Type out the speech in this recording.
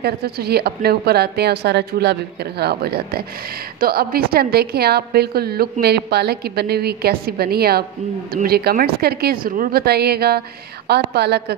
करते हैं तो ये अपने ऊपर आते हैं और सारा चूल्हा भी फिर ख़राब हो जाता है। तो अब इस टाइम देखें आप, बिल्कुल लुक मेरी पालक की बनी हुई कैसी बनी है, आप मुझे कमेंट्स करके ज़रूर बताइएगा। और पालक का।